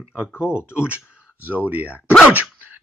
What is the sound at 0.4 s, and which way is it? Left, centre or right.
Speech, centre.